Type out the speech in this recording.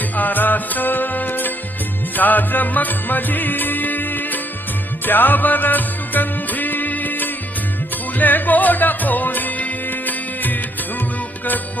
आरास साज मखमली, त्यावर सुगंधी फुले गोड ओली, झुळूक.